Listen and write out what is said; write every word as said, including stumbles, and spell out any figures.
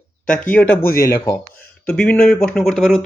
কি ওটা বুঝিয়ে লেখো। তো বিভিন্নভাবে প্রশ্ন করতে পারো।